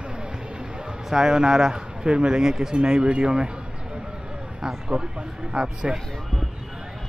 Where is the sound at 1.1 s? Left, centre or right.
Right.